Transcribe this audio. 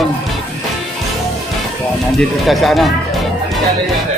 Yan, nandito tayo sa ano.